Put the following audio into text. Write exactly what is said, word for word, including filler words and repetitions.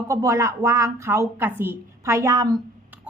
ก็บ่ละวาง เขากะสิพยายาม